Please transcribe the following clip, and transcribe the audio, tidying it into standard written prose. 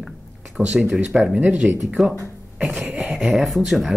che consente un risparmio energetico e che è funzionale.